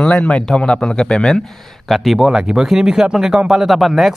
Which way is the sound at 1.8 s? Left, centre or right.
Centre.